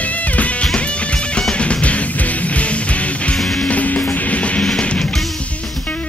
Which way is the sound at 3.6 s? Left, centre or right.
Left.